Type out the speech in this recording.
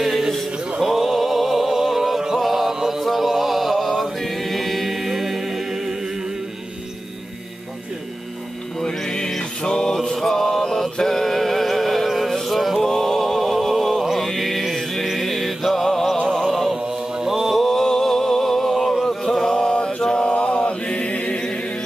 ქორფა მწვანი. ცოცხალ თელს მოგიზიდა. ორთა.